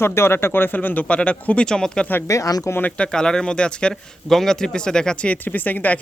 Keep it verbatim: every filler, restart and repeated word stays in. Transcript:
দিয়ে অর্ডারটা করে ফেলবেন। দোপাট্টাটা খুবই চমৎকার থাকবে, আনকমন একটা কালারের মধ্যে আজকের গঙ্গা থ্রি পিসটা দেখাচ্ছি। এই থ্রি পিসটা কিন্তু।